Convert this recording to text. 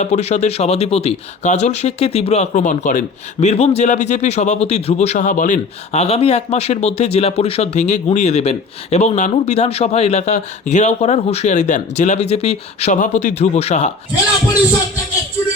পরিষদের সভাধিপতি কাজল শেখকে তীব্র আক্রমণ করেন। বীরভূম জেলা বিজেপি সভাপতি ধ্রুব সাহা বলেন, আগামী এক মাসের মধ্যে জেলা পরিষদ ভেঙে গুঁড়িয়ে দেবেন এবং নানুর বিধানসভা এলাকা ঘেরাও করার হুঁশিয়ারি দেন জেলা বিজেপি সভাপতি ধ্রুব সাহা। জেলা পরিষদটাকে চুরি।